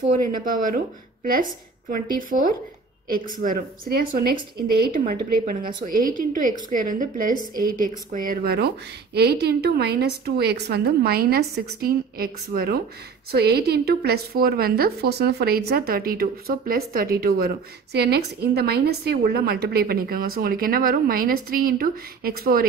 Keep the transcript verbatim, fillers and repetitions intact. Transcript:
Four என்னப்பா வரும்? Plus twenty four X வரும், சரியா? ஸோ நெக்ஸ்ட் இந்த எயிட் மல்டிப்ளை பண்ணுங்கள். So eight into x square வந்து plus eight X square வரும். Eight into minus two x வந்து minus sixteen X வரும். So eight into plus four வந்து four seven four eight are thirty two, so plus thirty two வரும். சரி, next இந்த minus three உள்ள multiply பண்ணிக்கோங்க. So உங்களுக்கு என்ன வரும்? Minus three into x power.